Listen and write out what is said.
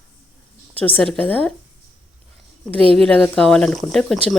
చూసారు కదా, గ్రేవీలాగా కావాలనుకుంటే కొంచెం.